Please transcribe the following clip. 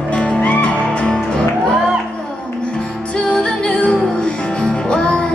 Welcome to the new.